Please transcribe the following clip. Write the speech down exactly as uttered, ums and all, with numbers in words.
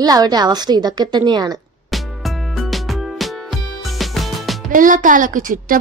എല്ലാവരുടെ അവസ്ഥ ഇതൊക്കെ തന്നെയാണ്. വെള്ളത്താലൊക്കെ ചുറ്റ.